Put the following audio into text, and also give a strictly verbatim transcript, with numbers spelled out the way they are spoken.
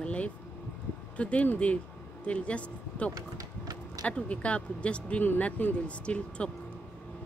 Life. To them, they, they'll just talk. Hata ukikaa hapo just doing nothing, they'll still talk.